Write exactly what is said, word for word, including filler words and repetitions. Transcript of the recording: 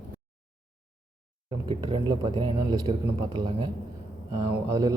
Kit ரெண்டில் பார்த்தீங்கன்னா என்னென்ன லிஸ்ட் இருக்குதுன்னு பார்த்துடலாங்க. அதில்.